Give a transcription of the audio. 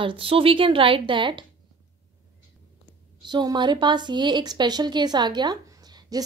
So we can write that. So हमारे पास ये एक स्पेशल केस आ गया।